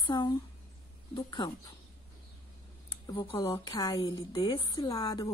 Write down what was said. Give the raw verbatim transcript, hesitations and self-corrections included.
Do campo. Eu vou colocar ele desse lado, eu vou